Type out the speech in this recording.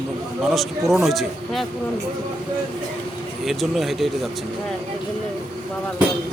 মানুষ কি পূরণ হয়েছে? হ্যাঁ, পূরণ হয়েছে। এর জন্য হেঁটে হেঁটে যাচ্ছেন? হ্যাঁ, এর জন্য বাবার বাড়ি।